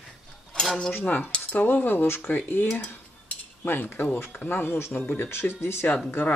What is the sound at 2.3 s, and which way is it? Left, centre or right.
Cutlery, left.